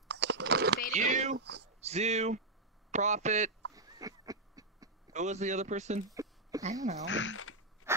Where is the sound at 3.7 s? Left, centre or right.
Centre.